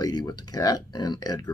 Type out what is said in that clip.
Lady with the Cat and Edgar.